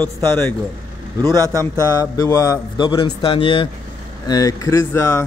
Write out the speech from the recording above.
Od starego. Rura tamta była w dobrym stanie, kryza.